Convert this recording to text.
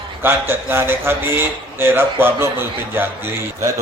การจัดงานในครั้งนี้ได้รับความร่วมมือเป็นอย่างดีและ